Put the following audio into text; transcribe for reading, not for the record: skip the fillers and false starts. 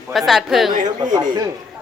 ปราสาทผึ้ง ปราสาทผึ้ง